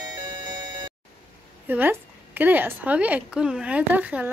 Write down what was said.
بس كده يا أصحابي هنكون النهارده.